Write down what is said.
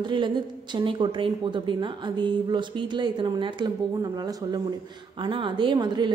மதுரையிலேருந்து சென்னைக்கு ஒரு ட்ரெயின் போகுது அப்படின்னா அது இவ்வளோ ஸ்பீடில் இத்தனை மணி நேரத்தில் போகும்னு நம்மளால் சொல்ல முடியும். ஆனால் அதே மதுரையில்.